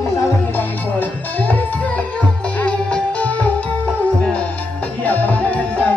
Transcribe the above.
Disawer nih Bang Ipul. Nah, iya, pengantinnya disawer.